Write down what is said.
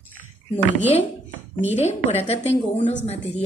Muy bien, miren, por acá tengo unos materiales.